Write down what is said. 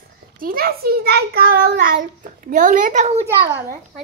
ဒီနေ့စီတိုက်ကောင်းလာရုံလေးတစ်ခုကြပါမယ်။